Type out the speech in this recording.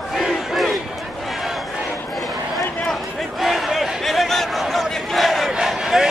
El pueblo no te quiere.